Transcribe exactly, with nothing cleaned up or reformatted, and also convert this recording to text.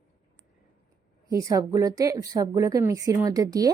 এই সবগুলোতে সবগুলোকে মিক্সির মধ্যে দিয়ে।